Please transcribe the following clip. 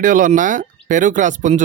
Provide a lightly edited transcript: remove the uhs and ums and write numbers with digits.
వీడియోలో ఉన్న Peru cross పుంజు.